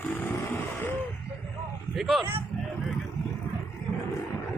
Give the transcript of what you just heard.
Ikot!